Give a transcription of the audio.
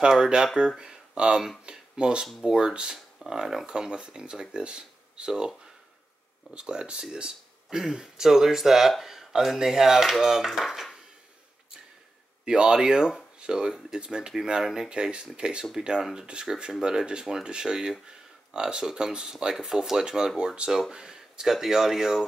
Power adapter. Most boards don't come with things like this, so I was glad to see this. So there's that. And then they have the audio. So it's meant to be mounted in a case, and the case will be down in the description, but I just wanted to show you. So it comes like a full-fledged motherboard. So it's got the audio.